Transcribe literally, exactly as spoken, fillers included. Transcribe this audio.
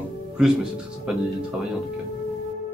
Plus, mais c'est très sympa d'y travailler en tout cas.